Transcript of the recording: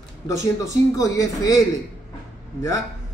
205 y FL, ¿ya?